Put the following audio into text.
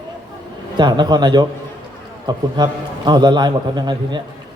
จากนครนายก ขอบคุณครับอ้าวละลายหมดทำยังไงทีเนี้ย